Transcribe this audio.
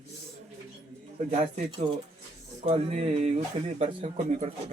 ಜಾಸ್ತಿ ಇತ್ತು. ಅಲ್ಲಿ ಇವ್ರ ಕೈಲಿ ಬರ್ಸೋಕೆ ಕಮ್ಮಿ ಬರ್ತದೆ.